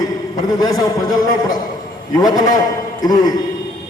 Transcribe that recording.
ప్రతి దేశం ప్రజల్లో, యువతలో ఇది.